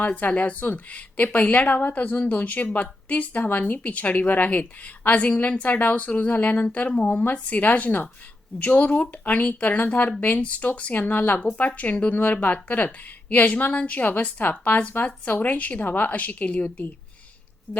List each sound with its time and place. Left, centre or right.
0.2 s a woman's voice: left